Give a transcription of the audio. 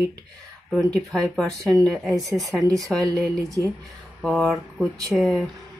25% ऐसे Sandy soil ले लीजिए और कुछ।